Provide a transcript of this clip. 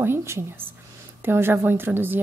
Correntinhas. Então, eu já vou introduzir.